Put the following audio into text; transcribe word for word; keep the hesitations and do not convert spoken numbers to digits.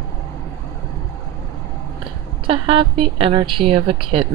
To have the energy of a kitten.